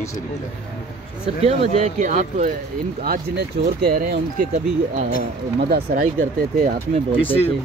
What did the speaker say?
से निकला। सर क्या वजह है कि आप इन आज जिन्हें चोर कह रहे हैं उनके कभी मदा सराई करते थे, हाथ में बोलते थे?